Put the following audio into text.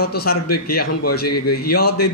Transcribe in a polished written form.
তো স্যার কি এহন বয়স অই গিয়ে, ইয়ো দে।